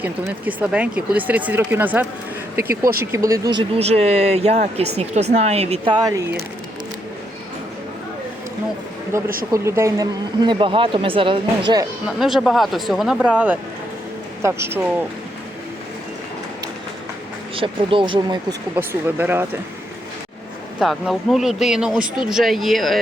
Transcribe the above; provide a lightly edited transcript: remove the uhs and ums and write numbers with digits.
То вони такі слабенькі. Колись 30 років назад такі кошики були дуже-дуже якісні. Хто знає, в Італії. Ну, добре, що хоч людей не багато. Ми зараз, ну, ми вже багато всього набрали. Так що ще продовжуємо якусь кубасу вибирати. Так, на одну людину ось тут вже є.